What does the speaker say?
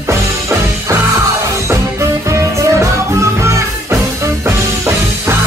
Said I wanna break.